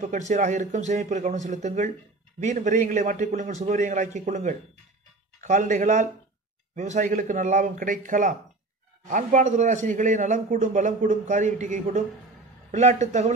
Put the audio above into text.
சீராக இருக்கும். சேமிப்பில் கவனம் செலுத்துங்கள். வீண் விரயங்களை மாற்றிக்கொள்ளுங்கள். சுப விரயங்களாக்கிக் கொள்ளுங்கள். கால்நடைகளால் விவசாயிகளுக்கு நல்ல லாபம் கிடைக்கலாம். அன்பான துளராசினிகளே, நலம் கூடும், பலம் கூடும், காரிய வெற்றி கைகூடும். விளையாட்டு தகவல்.